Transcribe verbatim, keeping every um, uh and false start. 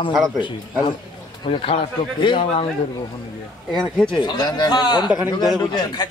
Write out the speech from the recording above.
খাড়াতে। ওই যে খাড়ার টোপ আমি ধরবো ওখানে গিয়ে। এখানে খেয়েছে ঘন্টা খানিক ধরে বলছি।